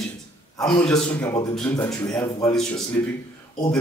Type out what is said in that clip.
I'm not just talking about the dream that you have while you're sleeping or the